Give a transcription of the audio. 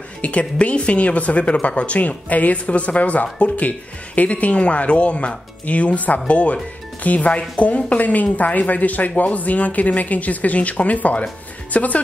E que é bem fininho, você vê pelo pacotinho, é esse que você vai usar. Por quê? Ele tem um aroma e um sabor que vai complementar e vai deixar igualzinho aquele mac and cheese que a gente come fora. Se você